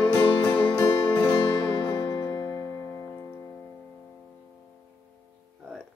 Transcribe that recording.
(no speech)